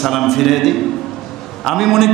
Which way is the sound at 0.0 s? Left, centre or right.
Centre.